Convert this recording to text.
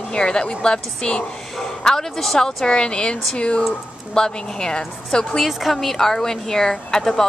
Here that we'd love to see out of the shelter and into loving hands. So please come meet Arwyn here at the